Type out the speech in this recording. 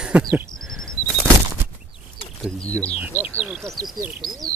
Да ё. Я вспомнил, как ты перец.